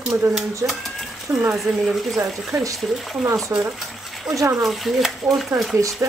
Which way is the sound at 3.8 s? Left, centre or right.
Centre.